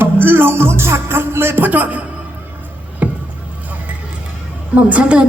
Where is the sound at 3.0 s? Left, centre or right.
Right.